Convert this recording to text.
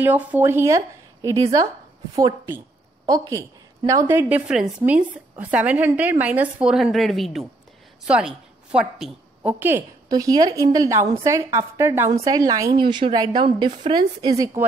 Of 4 here, it is a 40. Okay, now the difference means 700 minus 400 we do, sorry, 40. Okay, so here in the downside, after downside line, you should write down difference is equal.